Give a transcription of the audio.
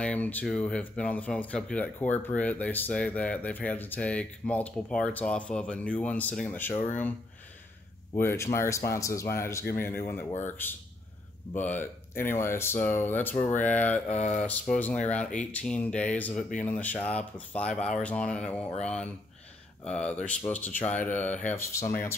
Claim to have been on the phone with Cub Cadet corporate. They say that they've had to take multiple parts off of a new one sitting in the showroom, which my response is, why not just give me a new one that works? But anyway, so that's where we're at. Supposedly around 18 days of it being in the shop with 5 hours on it and it won't run. They're supposed to try to have some answer.